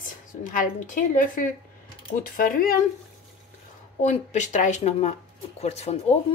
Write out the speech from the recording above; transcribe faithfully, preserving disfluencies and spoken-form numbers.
So einen halben Teelöffel, gut verrühren und bestreichen nochmal kurz von oben.